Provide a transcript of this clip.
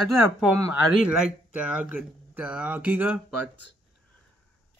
I don't have a problem. I really like the Giga, but